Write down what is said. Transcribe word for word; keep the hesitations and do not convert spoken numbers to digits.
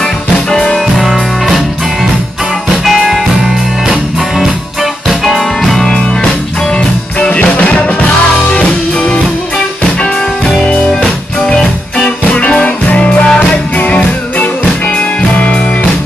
If I had a lot to do, wouldn't want to be right here.